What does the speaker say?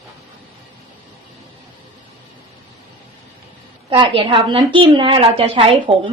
ก็เดี๋ยวทำน้ำจิ้มนะ เราจะใช้ผง